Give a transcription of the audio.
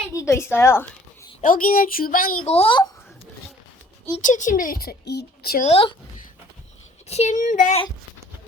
도 있어요. 여기는 주방이고 2층 침대도 있어요. 2층 침대.